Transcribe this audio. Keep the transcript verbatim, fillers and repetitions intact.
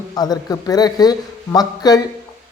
அதற்கு பிறகு மக்கள்.